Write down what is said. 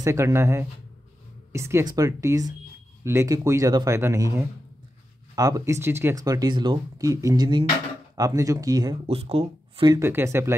करना है, इसकी एक्सपर्टीज़ लेके कोई ज़्यादा फ़ायदा नहीं है। आप इस चीज़ की एक्सपर्टीज़ लो कि इंजीनियरिंग आपने जो की है उसको फील्ड पे कैसे अप्लाई।